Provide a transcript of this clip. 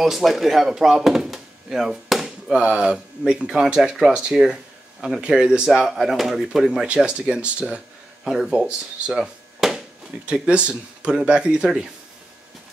Most likely to have a problem, making contact across here. I'm going to carry this out. I don't want to be putting my chest against 100 volts. So you take this and put it in the back of the E30.